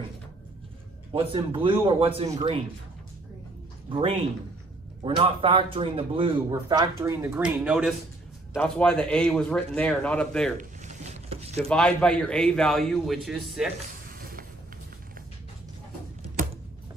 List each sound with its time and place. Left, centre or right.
1.1 s speech: centre
3.9 s speech: right; by 10.5 s centre
10.6 s a sound: right
11.6 s speech: centre
14.0 s mechanisms: right